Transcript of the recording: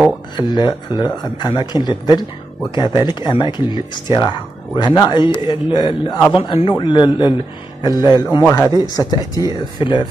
الأماكن للظل وكذلك أماكن للاستراحة. وهنا أظن أنه الأمور هذه ستأتي في.